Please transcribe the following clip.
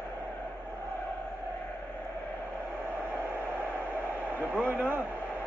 De Bruyne.